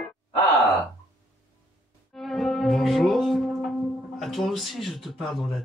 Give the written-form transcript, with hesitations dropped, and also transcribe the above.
Ah. Bonjour. À toi aussi, je te parle dans la